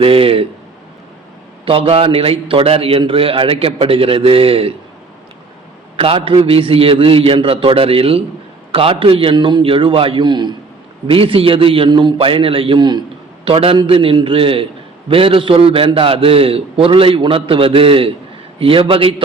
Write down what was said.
தொகாநிலைத் தொடர் என்று அழைக்கப்படுகிறது. காற்று வீசியது என்ற தொடரில் காற்று என்னும் எழுவாயும் வீசியது என்னும் பயனிலையும் தொடர்ந்து நின்று வேறு சொல் வேண்டாது பொருளை உணர்த்துவது எவ்வகைத்?